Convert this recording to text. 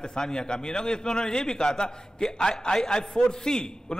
सानिया का अमीन होगा। इसमें उन्होंने ये भी कहा था कि I foresee,